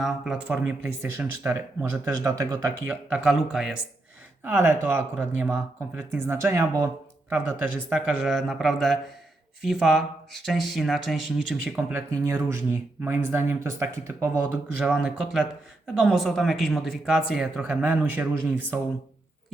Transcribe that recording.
Na platformie PlayStation 4. Może też dlatego taka luka jest. Ale to akurat nie ma kompletnie znaczenia, bo prawda też jest taka, że naprawdę FIFA z części na część niczym się kompletnie nie różni. Moim zdaniem to jest taki typowo odgrzewany kotlet. Wiadomo, są tam jakieś modyfikacje, trochę menu się różni, są.